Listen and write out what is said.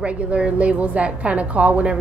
Regular labels that kind of call whenever